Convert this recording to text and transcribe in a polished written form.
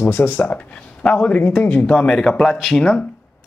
Você sabe. Ah, Rodrigo, entendi. Então, América Platina.